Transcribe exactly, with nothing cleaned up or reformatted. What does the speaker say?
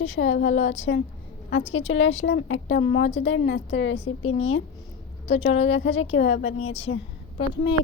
সবাই ভালো আছেন। আজকে চলে আসলাম একটা মজাদার নাস্তার রেসিপি নিয়ে। তো চলো দেখা যাক কীভাবে বানিয়েছে। প্রথমে।